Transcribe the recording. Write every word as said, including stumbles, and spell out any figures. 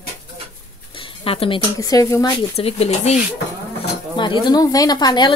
Ah, também tem que servir o marido. Você viu que belezinha? O marido não vem na panela.